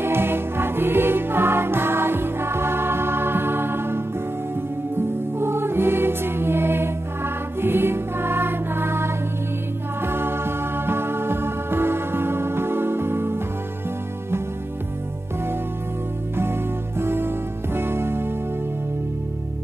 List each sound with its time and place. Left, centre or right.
0.0 s music: right
16.3 s music: right